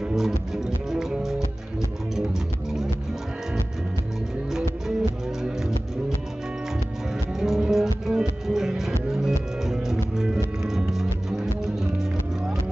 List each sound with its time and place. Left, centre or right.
0.1 s music: centre
4.5 s music: centre
7.3 s music: centre